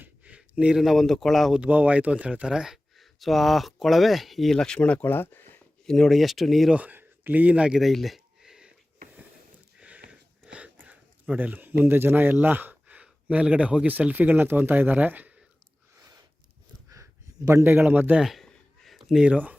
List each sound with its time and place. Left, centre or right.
0.0 s speech: centre
1.5 s speech: centre
4.5 s speech: centre; by 5.4 s left
5.8 s speech: centre
6.7 s speech: right
7.8 s a sound: centre
9.7 s a sound: centre
10.5 s speech: centre
16.0 s a sound: right
17.6 s speech: right
18.2 s speech: centre
18.4 s a sound: centre
19.2 s speech: centre